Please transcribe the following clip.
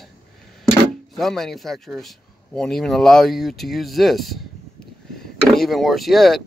Some manufacturers won't even allow you to use this. And even worse yet,